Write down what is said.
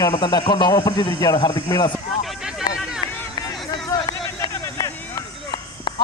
തന്റെ account open ചെയ്തിരിക്കുകയാണ് ഹാർദിക് മീണ.